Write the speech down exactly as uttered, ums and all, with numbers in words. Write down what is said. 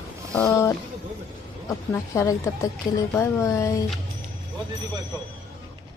और अपना ख्याल रखें, तब तक के लिए बाय बाय।